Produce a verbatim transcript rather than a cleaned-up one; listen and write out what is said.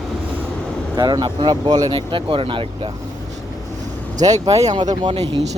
কারণ আপনারা বলেন একটা, করেন আরেকটা। যাই হোক ভাই, আমাদের মনে হিংসা।